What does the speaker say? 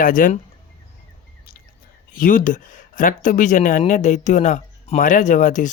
રાજન, યુદ્ધ, રક્તબીજ અને અન્ય દૈત્યોના માર્યા જવાથી.